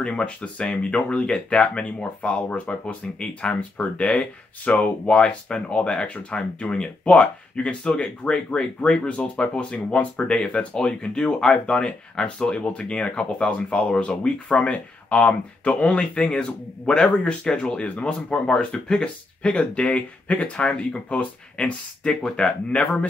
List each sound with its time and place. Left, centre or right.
0.0 s speech: left
3.2 s speech: left
4.2 s speech: left
22.2 s speech: left